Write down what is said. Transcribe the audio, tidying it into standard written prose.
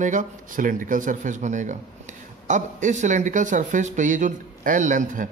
बनेगा? Cylindrical surface बनेगा। अब इस सिलेंड्रिकल सरफेस पे ये जो एल लेंथ है।